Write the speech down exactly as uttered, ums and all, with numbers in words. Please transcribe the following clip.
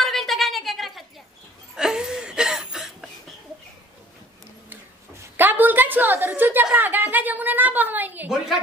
गइल त गाने केकरा खतिया का बोल का छो तर चुपचाप रह, गंगा जमुना ना बहवाइनी। बोलका।